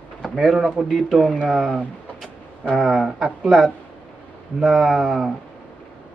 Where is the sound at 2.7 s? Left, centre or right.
Centre.